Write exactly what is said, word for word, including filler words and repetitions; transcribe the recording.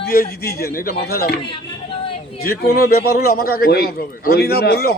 দিয়ে জিতিয়েছেন, এটা মাথায় রাখুন। যে কোনো ব্যাপার হলে আমাকে আগে জানাতে হবে, আমি না বললে।